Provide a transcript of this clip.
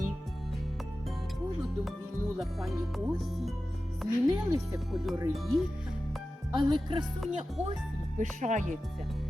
Холодом війнула пані осінь, змінилися кольори літа, але красуня осінь пишається.